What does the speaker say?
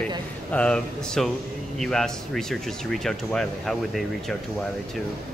So you asked researchers to reach out to Wiley. How would they reach out to Wiley to?